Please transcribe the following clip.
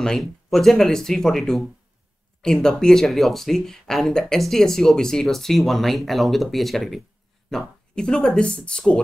For general is 342 in the PH category, obviously, and in the ST, SC, OBC, it was 319 along with the PH category. Now, if you look at this score,